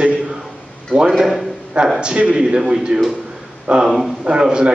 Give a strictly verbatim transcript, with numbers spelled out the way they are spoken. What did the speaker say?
Take one activity that we do. Um, I don't know if it's an